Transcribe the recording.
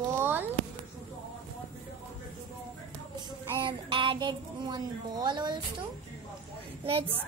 Ball. I have added one ball also. Let's